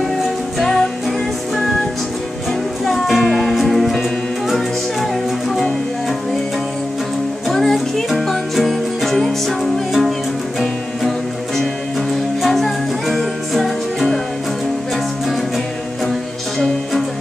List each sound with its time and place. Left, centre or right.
0.6 s music: centre
1.0 s music: centre
2.8 s music: centre
7.4 s music: centre
16.1 s music: centre